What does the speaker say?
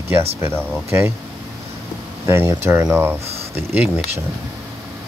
Gas pedal, okay? Then you turn off the ignition.